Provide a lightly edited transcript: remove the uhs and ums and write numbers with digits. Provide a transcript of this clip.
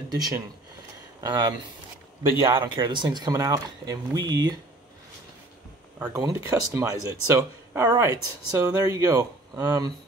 Edition. But yeah, I don't care. This thing's coming out, and we are going to customize it. So, alright, so there you go.